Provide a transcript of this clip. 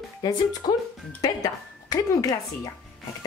لازم تكون باردة قريب مقلاصيه هكذا.